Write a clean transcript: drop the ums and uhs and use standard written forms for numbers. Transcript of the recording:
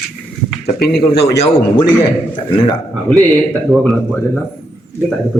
Tapi ni kalau taruh jauh pun boleh kan? Tak kena tak? Ha, boleh, tak ada apa nak buat je lah. Dia tak ada.